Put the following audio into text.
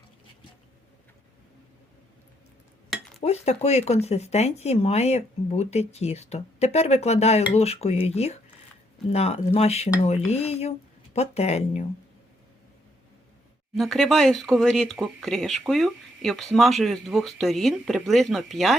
Ось такої консистенції має бути тісто. Тепер викладаю ложкою їх на змащену олією пательню. Накриваю сковорідку кришкою і обсмажую з двох сторін приблизно 5.